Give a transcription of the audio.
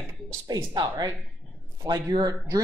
Spaced out, right? Like you're